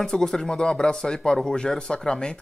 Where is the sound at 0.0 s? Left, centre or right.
Centre.